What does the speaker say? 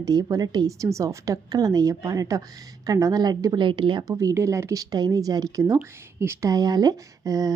അതേപോലെ ടേസ്റ്റും സോഫ്റ്റൊക്കെ ഉള്ള നെയ്യപ്പമാണ് കേട്ടോ. കണ്ടോ, നല്ല അടിപൊളിയായിട്ടില്ലേ? അപ്പോൾ വീഡിയോ എല്ലാവർക്കും ഇഷ്ടമായി എന്ന് വിചാരിക്കുന്നു. ഇഷ്ടമായാൽ